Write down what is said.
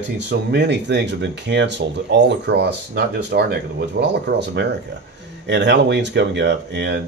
So many things have been canceled all across, not just our neck of the woods, but all across America. And Halloween's coming up, and